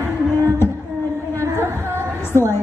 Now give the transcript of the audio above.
งามเหลือเกิน งามเจ้าค่ะ สวย